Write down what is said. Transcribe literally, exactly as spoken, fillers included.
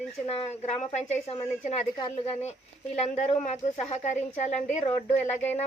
సంబంధించిన గ్రామ పంచాయతీ సంబంధించిన అధికారులు కానీ వీళ్ళందరూ మాకు సహకరించాలండి. రోడ్డు ఎలాగైనా.